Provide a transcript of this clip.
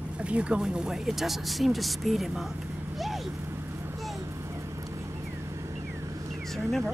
Of you going away. It doesn't seem to speed him up. Yay! Yay! So remember,